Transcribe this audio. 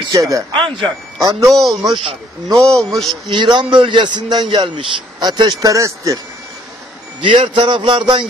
Ülkede. Ancak. Ha, ne olmuş? Ne olmuş? İran bölgesinden gelmiş. Ateşperesttir. Diğer taraflardan.